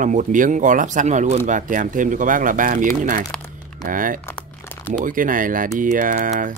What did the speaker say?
Là một miếng có lắp sẵn vào luôn và kèm thêm cho các bác là ba miếng như này. Đấy. Mỗi cái này là đi.